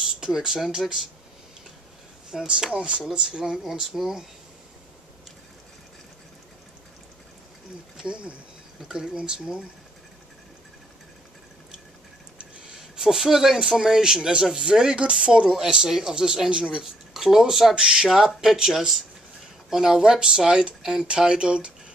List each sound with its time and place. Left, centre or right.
0.0 s speech: centre
2.3 s speech: centre
8.0 s speech: right
12.7 s speech: centre
17.7 s speech: centre
20.8 s speech: centre
21.2 s speech: right